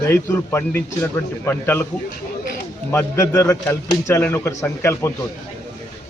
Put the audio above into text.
రైతులు పండించినటువంటి పంటలకు మద్దతు ధర కల్పించాలని ఒక సంకల్పంతో.